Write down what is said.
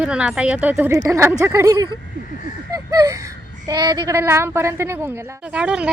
फिरून आता येतोय तो रिटर्न आमच्याकडे. ते तिकडे लांबपर्यंत निघून गेला. काढून.